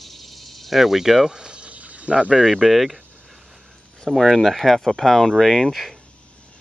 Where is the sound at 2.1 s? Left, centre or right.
Right.